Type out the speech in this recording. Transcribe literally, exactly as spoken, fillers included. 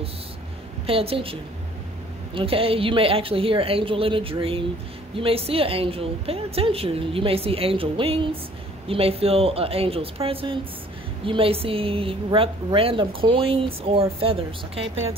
Pay attention. Okay, you may actually hear an angel in a dream. You may see an angel. Pay attention. You may see angel wings. You may feel an angel's presence. You may see random coins or feathers. Okay, pay attention.